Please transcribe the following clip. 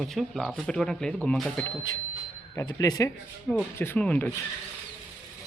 లోపల పెట్టుకోవడానికి లేదు, గుమ్మంకాయలు పెట్టుకోవచ్చు. పెద్ద ప్లేసే, ఓపెన్ చేసుకుని ఉండవచ్చు.